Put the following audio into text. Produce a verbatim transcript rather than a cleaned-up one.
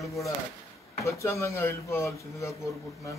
కూడా స్వచ్ఛందంగా వెళ్ళిపోవాల్సిందిగా కోరుకుంటున్నాను.